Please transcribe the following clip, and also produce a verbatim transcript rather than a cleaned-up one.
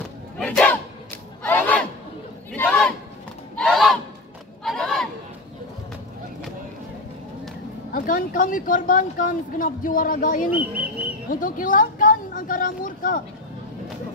Kerja, halangan, rintangan, dalam pandangan. Akan kami korbankan segenap jiwa raga ini untuk hilangkan angkara murka.